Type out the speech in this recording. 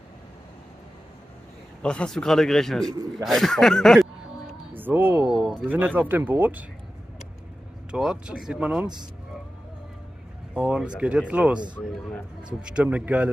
Was hast du gerade gerechnet? Geheimformel. So, wir sind jetzt auf dem Boot. Dort sieht man uns. Und es geht jetzt los. So bestimmt eine geile